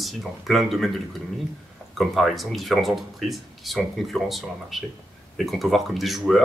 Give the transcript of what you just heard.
Aussi dans plein de domaines de l'économie, comme par exemple différentes entreprises qui sont en concurrence sur un marché et qu'on peut voir comme des joueurs.